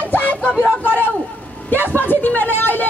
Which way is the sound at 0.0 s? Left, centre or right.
Left.